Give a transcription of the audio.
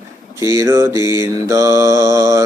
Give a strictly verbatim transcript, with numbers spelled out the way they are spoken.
চিরদিন।